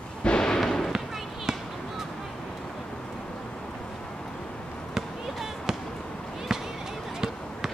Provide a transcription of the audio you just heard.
My right hand. I'm not right-handed. Either.